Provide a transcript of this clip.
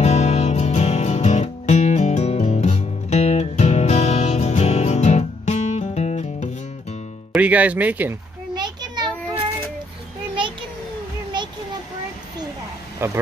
What are you guys making? We're making a bird. We're making a bird feeder. A